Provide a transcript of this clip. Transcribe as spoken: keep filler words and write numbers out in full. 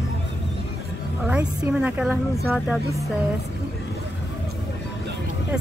Lá em cima, naquelas luzes, o hotel do Sesc.